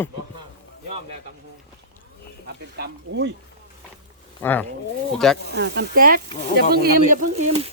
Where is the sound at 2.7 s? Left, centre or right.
Right.